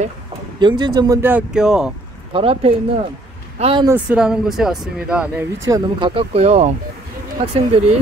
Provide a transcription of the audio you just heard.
영진전문대학교 바로 앞에 있는 아너스라는 곳에 왔습니다. 네, 위치가 너무 가깝고요. 학생들이